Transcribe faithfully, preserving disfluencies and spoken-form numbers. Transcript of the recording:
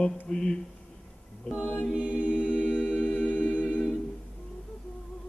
Твоїх. Амінь.